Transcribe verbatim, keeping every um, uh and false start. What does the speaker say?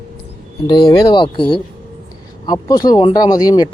இன்றைய வேதவாக்கு அப்போஸ்தலர் ஒன்றாம் அதிகாரம்.